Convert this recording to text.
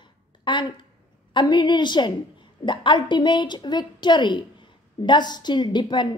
and ammunition, the ultimate victory does still depend